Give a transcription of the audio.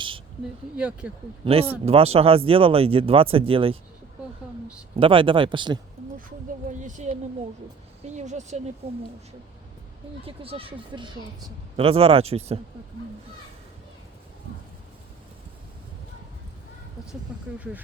Не, як я хочу? Ну, если два шага сделала, иди 20 делай. Погано все. Давай, давай, пошли. Ну що давай, якщо я не можу. Мені вже це не поможе. Мені тільки за щось держатися. Разворачивайся. Я так не можу. Оце таке вже.